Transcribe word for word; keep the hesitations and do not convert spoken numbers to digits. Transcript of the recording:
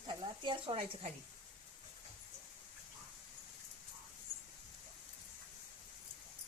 खायला तेल सोडायचं खाली.